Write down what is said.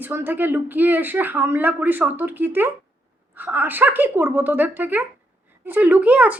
পিছন থেকে লুকিয়ে এসে হামলা করিস অতর্কিতে। আশা কি করবো তোদের থেকে? নিচে লুকিয়ে আছিস।